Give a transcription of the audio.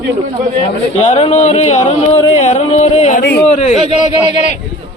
200, 200, 200, 200.